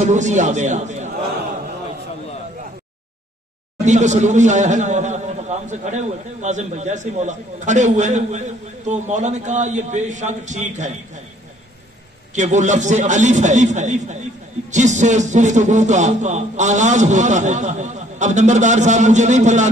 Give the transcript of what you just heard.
सलूनी आ गया, खतीब सलूनी आया है ना, मौला अपने मकाम से खड़े हुए, काजिम भाई जैसे मौला खड़े हुए ना, तो मौला ने कहा ये बेशक ठीक है कि वो लफ्ज़ अलिफ है जिससे गुफ्तगू का आगाज होता है। अब नंबरदार साहब मुझे नहीं पता।